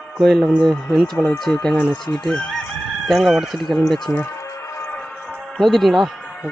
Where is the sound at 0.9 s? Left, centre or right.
Centre.